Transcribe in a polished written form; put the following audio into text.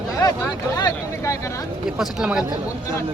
1.65ला मागेल.